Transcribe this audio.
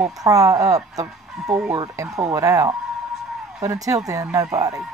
Will pry up the board and pull it out. But until then, nobody.